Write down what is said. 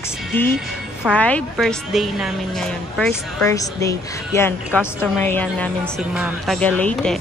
D5, first day namin ngayon. First day. Yan, customer yan namin si ma'am. Taga Leyte.